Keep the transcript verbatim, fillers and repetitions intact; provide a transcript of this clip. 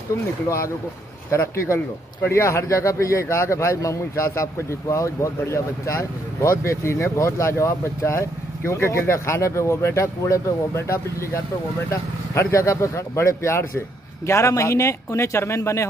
तुम निकलो आगे को, तरक्की कर लो। बढ़िया, हर जगह पे ये कहा कि भाई महमूद शाह साहब को जितवाओ, बहुत बढ़िया बच्चा है, बहुत बेहतरीन है, बहुत लाजवाब बच्चा है। क्योंकि गिल्ले खाने पे वो बैठा, कूड़े पे वो बैठा, बिजली घर पे वो बैठा, हर जगह पे बड़े प्यार से। ग्यारह महीने उन्हें चेयरमैन बने।